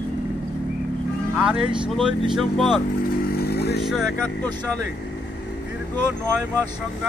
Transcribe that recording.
আর এই 16ই ডিসেম্বর 1971 সালে দীর্ঘ 9 মাস সংগ্রাম।